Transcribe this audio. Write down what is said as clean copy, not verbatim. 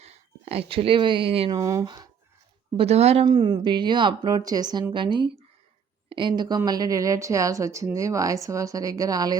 Actually నేను బుధవారం video upload చేశాను, కానీ ఎందుకో మళ్ళీ డిలీట్ చేయాల్సి వచ్చింది. వాయిస్ ఓవర్ సరిగ్గా రాలేదు.